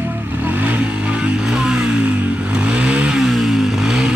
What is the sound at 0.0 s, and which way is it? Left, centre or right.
Vehicle, right.